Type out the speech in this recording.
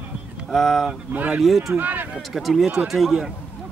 Morali yetu katika timu yetu ya Tiger.